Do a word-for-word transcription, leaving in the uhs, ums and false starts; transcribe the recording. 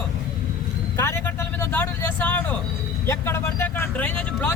కార్యకర్తల మీద దాడులు చేస్తాడు. ఎక్కడ పడితే అక్కడ డ్రైనేజ్ బ్లాక్.